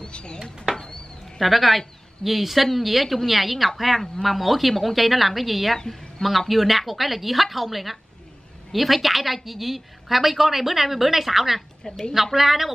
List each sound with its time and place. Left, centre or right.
0.0 s speech: left
1.4 s a woman's voice: centre
5.8 s a woman's voice: centre
6.2 s a woman's voice: centre